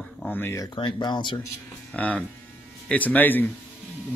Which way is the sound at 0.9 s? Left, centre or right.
Left.